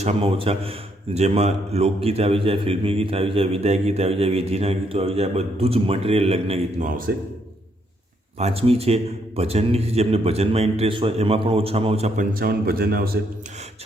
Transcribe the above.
ઓછામાં ઓછા, જેમાં લોકગીત આવી જાય, ફિલ્મી ગીત આવી જાય, વિદાય ગીત આવી જાય, વિધિના ગીતો આવી જાય, બધું જ મટીરિયલ લગ્ન ગીતનું આવશે. પાંચમી છે ભજનની, જેમને ભજનમાં ઇન્ટરેસ્ટ હોય એમાં પણ ઓછામાં ઓછા 55 ભજન આવશે.